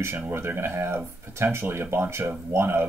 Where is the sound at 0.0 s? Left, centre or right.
Right.